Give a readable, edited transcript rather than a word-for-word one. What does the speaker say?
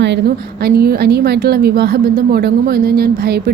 അനിയുമായിട്ടുള്ള വിവാഹബന്ധം മുടങ്ങുമോ എന്ന് ഞാൻ ഭയപ്പെട്ടു.